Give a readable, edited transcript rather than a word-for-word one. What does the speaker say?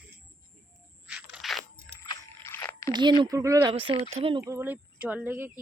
গিয়ে নুপুরগুলোর ব্যবস্থা করতে হবে। নুপুরগুলো জল লেগে কি।